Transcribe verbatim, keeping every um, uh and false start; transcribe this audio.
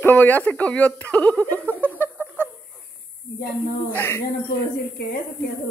Como ya se comió todo. Ya no, ya no puedo decir que eso, que ya se